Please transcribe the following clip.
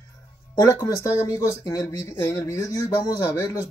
Hola, ¿cómo están, amigos? En el video de hoy vamos a ver los